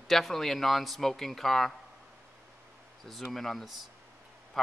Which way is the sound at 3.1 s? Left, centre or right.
Centre.